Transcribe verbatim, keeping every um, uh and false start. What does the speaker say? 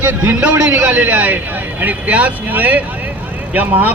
धिंडवडे निघालेले आहे आणि त्याचमुळे या महा.